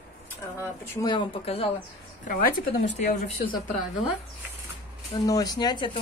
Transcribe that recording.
Почему я вам показала кровати? Потому что я уже все заправила. Но снять это